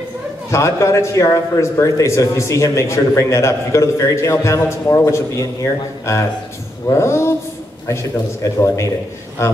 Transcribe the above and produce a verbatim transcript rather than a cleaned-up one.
Todd got a tiara for his birthday, so if you see him, make sure to bring that up. If you go to the fairy tale panel tomorrow, which will be in here at twelve, I should know the schedule, I made it. Um,